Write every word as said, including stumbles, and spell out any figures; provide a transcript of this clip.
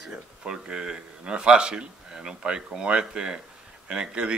Porque no es fácil en un país como este, en el que es